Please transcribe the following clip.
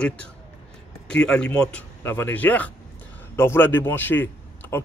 Qui alimente la vanne EGR. Donc vous la débranchez.